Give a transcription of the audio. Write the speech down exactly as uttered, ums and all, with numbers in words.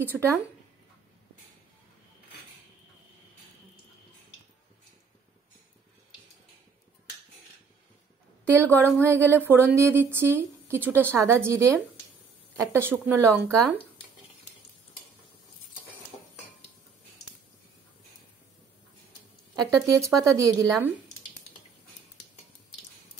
কিছুটা। তেল গরম হয়ে গেলে ফোড়ন দিয়ে দিচ্ছি কিছুটা সাদা জিরে, একটা শুকনো লঙ্কা, একটা তেজপাতা দিয়ে দিলাম।